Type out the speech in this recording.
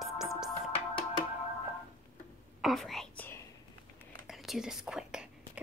Alright. Gotta do this quick.